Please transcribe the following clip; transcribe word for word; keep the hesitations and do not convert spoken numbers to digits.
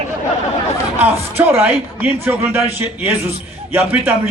A wczoraj, nie wiem, czy oglądaliście, Jezus, ja pytam.